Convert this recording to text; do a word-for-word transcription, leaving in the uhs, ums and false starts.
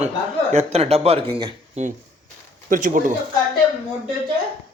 எத்தனை டப்பா இருக்குங்க? ம், பிரித்து போட்டுக்கோ. கடை முடிச்சு.